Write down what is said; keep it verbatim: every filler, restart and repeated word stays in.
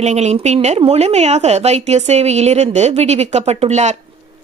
பின்னர் முழுமையாக வைத்திய சேவையிலிருந்து விடுவிக்கப்பட்டுள்ளார்.